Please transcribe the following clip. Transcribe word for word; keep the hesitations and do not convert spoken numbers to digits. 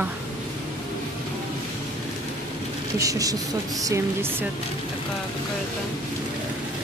тысяча шестьсот семьдесят. Такая какая-то.